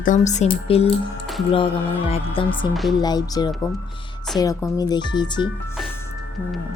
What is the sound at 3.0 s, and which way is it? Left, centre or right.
Speech, centre.